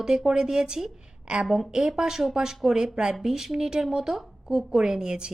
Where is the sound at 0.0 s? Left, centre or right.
Centre.